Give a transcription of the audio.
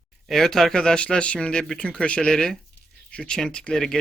Evet arkadaşlar, şimdi bütün köşeleri, şu çentikleri.